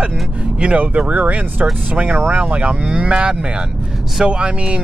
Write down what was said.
sudden, you know, the rear end starts swinging around like a madman. So, I mean,